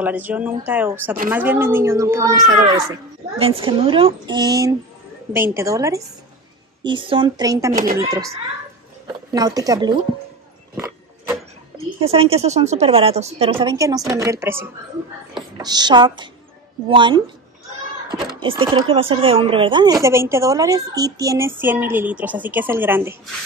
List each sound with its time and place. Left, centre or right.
0.0 s speech: centre
7.7 s speech: right
9.0 s speech: centre
12.0 s a woman's voice: right
18.2 s speech: centre